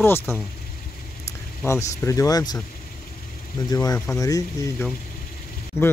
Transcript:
Просто. Ладно, сейчас переодеваемся, надеваем фонари и идем. Блин.